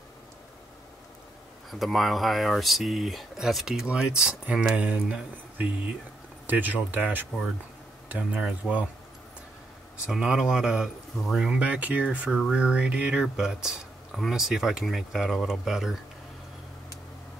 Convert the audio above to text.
Have the Mile High RC FD lights, and then the digital dashboard down there as well. So not a lot of room back here for a rear radiator, but I'm gonna see if I can make that a little better.